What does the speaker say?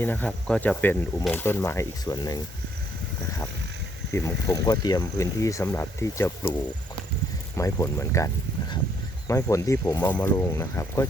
นี่นะครับก็จะเป็นอุโมงค์ต้นไม้อีกส่วนหนึ่ง นะครับ ที่ผมก็เตรียมพื้นที่สำหรับที่จะปลูก ไม้ผลเหมือนกันนะครับ ไม้ผลที่ผมเอามาลงนะครับ ก็